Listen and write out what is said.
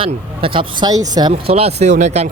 นะครับใช้แสงโซลาร์เซลล์ในการ